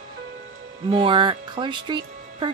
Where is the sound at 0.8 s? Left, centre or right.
Right.